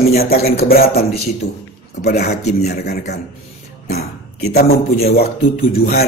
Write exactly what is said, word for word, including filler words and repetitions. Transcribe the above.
Menyatakan keberatan di situ kepada hakimnya, rekan-rekan. Nah, kita mempunyai waktu tujuh hari.